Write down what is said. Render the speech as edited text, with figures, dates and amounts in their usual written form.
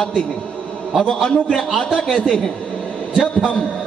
आते हैं। और वो अनुग्रह आता कैसे है? जब हम।